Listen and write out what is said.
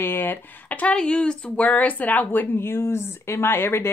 I try to use words that I wouldn't use in my everyday.